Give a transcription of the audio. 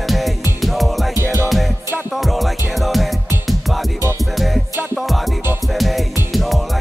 I rolaj headove, zato rolaj headove, vadi bokseve, zato vadi bokseve i rolaj.